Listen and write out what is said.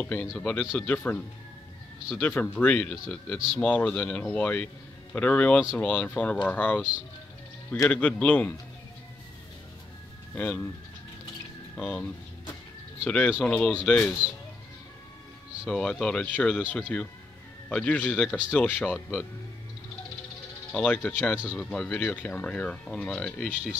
Philippines, but it's a different breed. It's smaller than in Hawaii, but every once in a while in front of our house, we get a good bloom. And today is one of those days. So I thought I'd share this with you. I'd usually take a still shot, but I like the chances with my video camera here on my HD.